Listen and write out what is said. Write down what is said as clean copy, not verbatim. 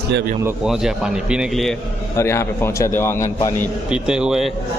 इसलिए अभी हम लोग पहुंच गए पानी पीने के लिए और यहाँ पे पहुंचा देवांगन पानी पीते हुए।